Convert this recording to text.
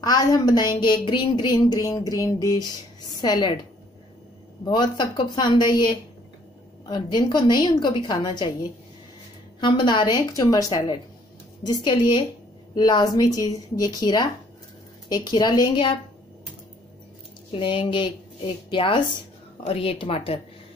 आज हम बनाएंगे green green green green dish salad. बहुत सबको पसंद है ये, और जिनको नहीं उनको भी खाना चाहिए। हम बना रहे हैं कचुम्बर सैलेड, जिसके लिए लाजमी चीज ये खीरा, एक खीरा लेंगे आप, लेंगे एक प्याज और ये टमाटर।